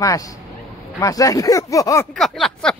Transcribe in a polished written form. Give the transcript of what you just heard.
Mas. Mas ini bongkok langsung.